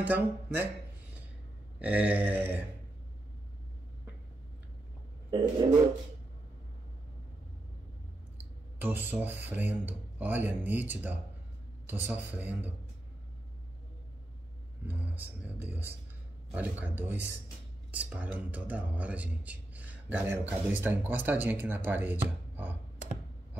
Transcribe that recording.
Então, né? Tô sofrendo. Olha, nítida, ó. Tô sofrendo. Nossa, meu Deus. Olha o K2 disparando toda hora, gente. Galera, o K2 tá encostadinho aqui na parede, ó. Ó.